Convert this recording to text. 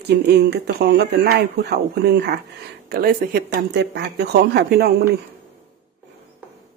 กินเองกับเจ้าของกับเจ้านายผู้เฒ่าผู้หนึ่งค่ะ ก็เลยสิเฮ็ดตามใจปากเจ้าของค่ะพี่น้องมื้อนี้